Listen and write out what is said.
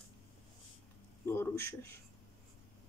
Zor bir şey.